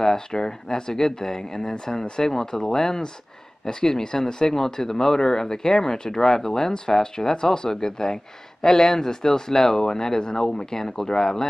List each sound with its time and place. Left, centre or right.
0.0 s speech: centre